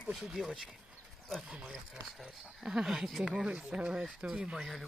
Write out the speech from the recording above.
Ось у девочки. А ты моя красавица. Ай, ты мой золотой. Ты моя.